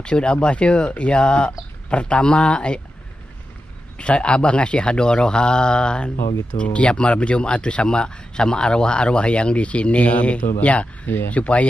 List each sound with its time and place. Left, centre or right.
0.0 s speech: centre
4.0 s speech: left